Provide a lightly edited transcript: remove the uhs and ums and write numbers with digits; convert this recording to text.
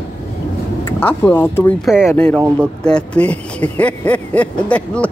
I put on 3 pair and they don't look that thick. They look.